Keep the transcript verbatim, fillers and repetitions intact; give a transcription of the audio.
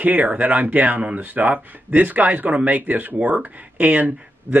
Care that I'm down on the stock. This guy's gonna make this work, and the